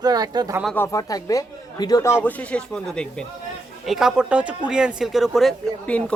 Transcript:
একটা ধামাকা অফার থাকবে, ভিডিওটা অবশ্যই শেষ পর্যন্ত দেখবেন। এই কাপড়টা হচ্ছে কোরিয়ান সিল্কের উপরে প্রিন্ট।